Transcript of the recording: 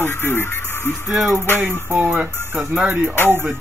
Do. We still waiting for it, cause Nerdy overdue.